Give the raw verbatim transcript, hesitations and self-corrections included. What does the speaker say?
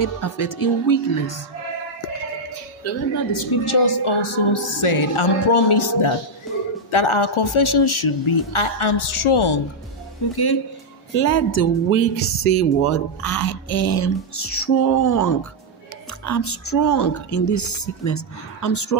Perfect in weakness. Remember, the scriptures also said and promised that, that our confession should be, I am strong. Okay? Let the weak say what? I am strong. I'm strong in this sickness. I'm strong.